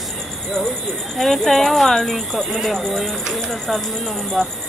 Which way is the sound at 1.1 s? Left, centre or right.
Centre.